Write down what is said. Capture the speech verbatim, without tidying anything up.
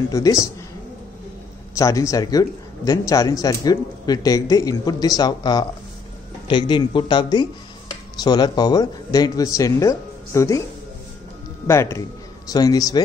To this charging circuit. Then charging circuit will take the input this uh, take the input of the solar power, then it will send to the battery. So in this way.